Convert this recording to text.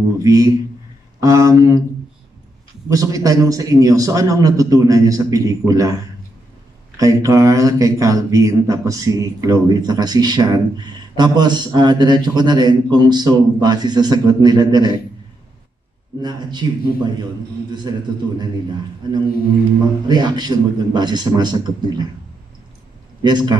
Movie. Gusto ko itanong sa inyo, so ano ang natutunan niyo sa pelikula? Kay Carl, kay Calvin, tapos si Chloe, saka si Sean. Tapos, diretso ko na rin kung so base sa sagot nila direct, na-achieve mo ba yon kung doon sa natutunan nila? Anong reaction mo doon base sa mga sagot nila? Yes, Carl.